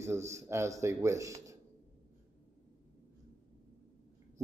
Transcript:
As they wished.